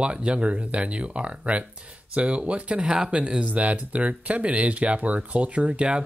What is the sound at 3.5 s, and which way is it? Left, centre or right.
Speech, right.